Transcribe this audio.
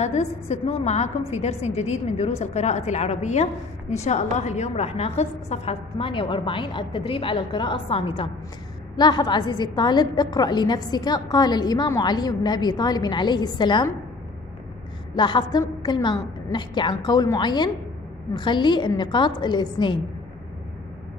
السادس. ست نور معاكم في درس جديد من دروس القراءة العربية. إن شاء الله اليوم راح ناخذ صفحة 48، التدريب على القراءة الصامتة. لاحظ عزيزي الطالب، اقرأ لنفسك. قال الإمام علي بن أبي طالب عليه السلام. لاحظتم كل ما نحكي عن قول معين نخلي النقاط الاثنين.